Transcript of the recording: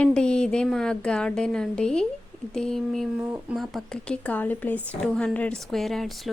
అండి ఇదే మా గార్డెన్ అండి. ఇది మేము మా పక్కకి ఖాళీ ప్లేస్ 200 స్క్వేర్ యార్డ్స్లో.